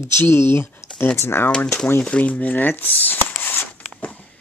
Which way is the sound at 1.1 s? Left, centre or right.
Left.